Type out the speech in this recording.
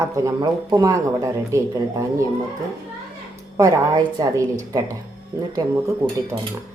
അപ്പോൾ നമ്മൾ ഉപ്പുമാങ്ങ ഇവിടെ റെഡി ആയിക്കണം കേട്ടോ. ഇനി നമുക്ക് ഒരാഴ്ച അതിലിരിക്കട്ടെ, എന്നിട്ട് നമുക്ക് കൂട്ടി തുടങ്ങാം.